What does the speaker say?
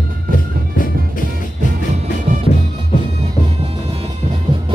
(no speech)